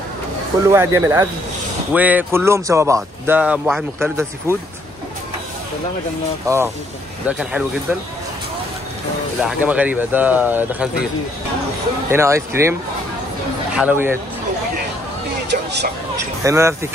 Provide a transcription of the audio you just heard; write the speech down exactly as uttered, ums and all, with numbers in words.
كل واحد يعمل اكل وكلهم سوا بعض. ده واحد مختلف، ده seafood. آه ده كان حلو جدا. لا حاجة غريبة، ده ده خنزير. هنا ايس كريم، حلويات. هنا نفس.